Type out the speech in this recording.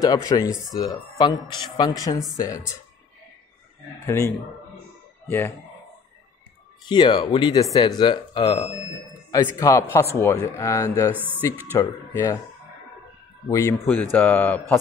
The option is function set clean. Yeah. Here we need to set the SCART password and sector. Yeah. We input the